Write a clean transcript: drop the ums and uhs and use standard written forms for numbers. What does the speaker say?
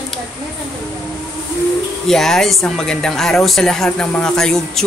Yeah, isang magandang araw sa lahat ng mga ka-YouTube.